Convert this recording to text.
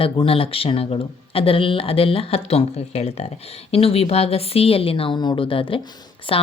ಗುಣಲಕ್ಷಣಗಳು, ಅದೆಲ್ಲ 10 ಅಂಕ ಕೇಳ್ತಾರೆ. ಇನ್ನು ವಿಭಾಗ ಸಿಯಲ್ಲಿ ನಾವು ನೋಡೋದಾದರೆ.